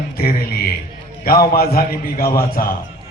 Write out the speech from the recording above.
तेरे लिए. गाव माझा आणि मी गावाचा.